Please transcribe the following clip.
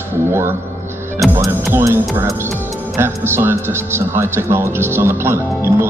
For war, and by employing perhaps half the scientists and high technologists on the planet in